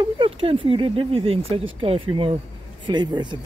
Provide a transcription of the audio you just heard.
We got canned food and everything, so I just got a few more flavors.